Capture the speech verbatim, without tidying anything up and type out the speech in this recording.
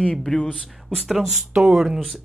Os transtornos.